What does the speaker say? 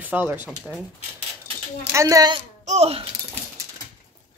Fell or something. Yeah. And then, oh.